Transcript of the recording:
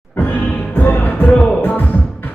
Y 4.